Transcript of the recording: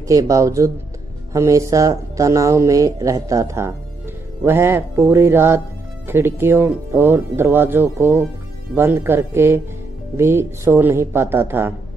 के बावजूद हमेशा तनाव में रहता था। वह पूरी रात खिड़कियों और दरवाज़ों को बंद करके भी सो नहीं पाता था।